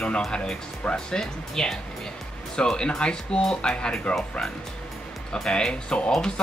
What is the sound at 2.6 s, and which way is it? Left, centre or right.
Speech, left.